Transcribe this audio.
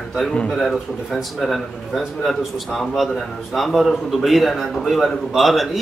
Tariq road में रह रहा है उसको डिफेंस में रहना है, तो डिफेंस में रहता है उसको इस्लामाबाद रहना है, इस्लामाबाद उसको दुबई रहना है, दुबई वाले को बाहर रहना है।